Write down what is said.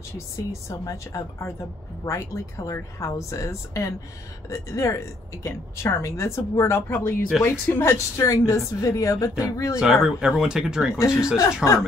You see so much of are the brightly colored houses, and they're, again, charming. That's a word I'll probably use way too much during this video, but they really are. Everyone take a drink when she says charming.